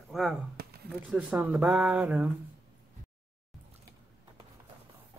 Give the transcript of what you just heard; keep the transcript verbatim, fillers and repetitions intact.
Wow, what's this on the bottom?